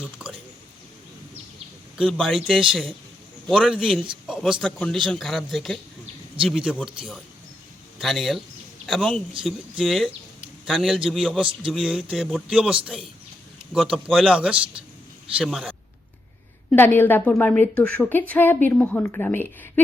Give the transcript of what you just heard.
করে, কিন্তু বাড়িতে এসে পরের দিন অবস্থা কন্ডিশন খারাপ দেখে জীবিতে ভর্তি হয় দানিয়েল। এবং যে দানিয়েল জিবিতে ভর্তি অবস্থায় গত 1 আগস্ট সে মারা। দানিয়েল দেববর্মার মৃত্যুর শোকের ছায়া বীরমোহন গ্রামে।